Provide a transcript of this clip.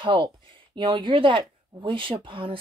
Help. You know, you're that wish upon a